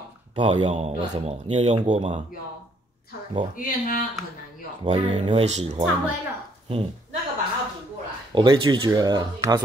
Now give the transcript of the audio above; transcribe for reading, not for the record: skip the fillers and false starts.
不好用哦，为什么？你有用过吗？有，不，因为它很难用。我还以为你会喜欢呢。嗯，那个把它补过来。我被拒绝了，他说。